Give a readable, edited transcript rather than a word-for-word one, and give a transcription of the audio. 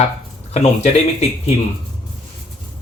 ขนมจะได้ไม่ติดพิมพ์